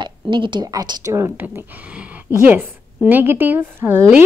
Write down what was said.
Negative attitude ఉంటుంది. Yes, negatives.